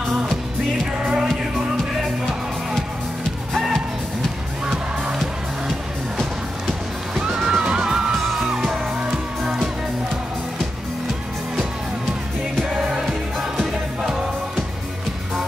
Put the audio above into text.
Big girl, you are beautiful. Hey! Big girl, you are beautiful.